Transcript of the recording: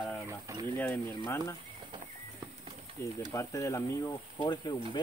Para la familia de mi hermana, de parte del amigo Jorge Humberto.